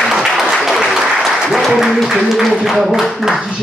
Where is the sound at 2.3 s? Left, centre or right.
Centre.